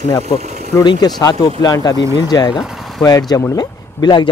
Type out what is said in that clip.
में आपको फ्लोरिंग के साथ वो प्लांट अभी मिल जाएगा। वाइट जामुन में, ब्लैक।